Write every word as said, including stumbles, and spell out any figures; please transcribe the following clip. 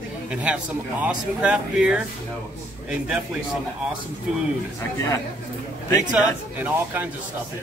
And have some awesome craft beer and definitely some awesome food. Heck yeah. Thank you, guys. Pizza and all kinds of stuff here.